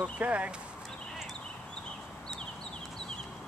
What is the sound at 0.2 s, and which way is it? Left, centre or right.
Speech, centre.